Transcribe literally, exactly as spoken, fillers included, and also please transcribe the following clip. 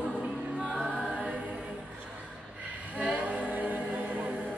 My head.